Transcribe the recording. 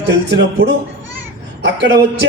తెలిసినప్పుడు అక్కడ వచ్చే.